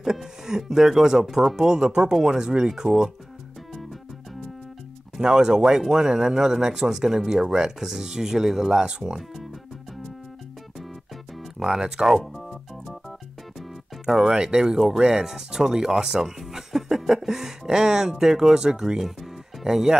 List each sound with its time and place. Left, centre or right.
0.0 s speech: centre
1.6 s speech: centre
5.2 s speech: centre
11.6 s speech: centre
12.4 s music: centre
14.3 s speech: centre